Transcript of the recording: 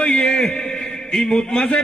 Óiye, imut mazé.